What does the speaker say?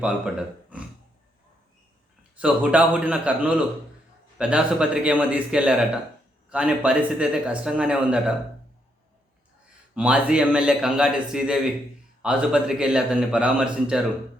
పాల్పడ్డారు. సో హుటాహుటిన కర్నూలు పెద్దాసుపత్రికి ఏమో తీసుకెళ్లారట, కానీ పరిస్థితి అయితే కష్టంగానే ఉందట. మాజీ ఎమ్మెల్యే కంగాటి శ్రీదేవి ఆసుపత్రికి వెళ్ళి అతన్ని పరామర్శించారు.